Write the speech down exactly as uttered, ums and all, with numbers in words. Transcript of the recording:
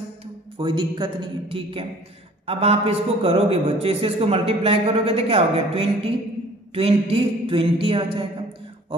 सकते हो, कोई दिक्कत नहीं है, ठीक है। अब आप इसको करोगे बच्चे, इसे इसको मल्टीप्लाई करोगे तो क्या हो गया, twenty twenty twenty आ जाएगा।